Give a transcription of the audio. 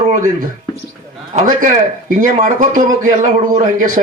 ಅದಕ್ಕೆ ಹಿಂಗೆ ಮಾಡ್ಕೋತ ಹೋಗ್ಬೇಕು ಎಲ್ಲ ಹುಡುಗರು ಹಂಗೆ.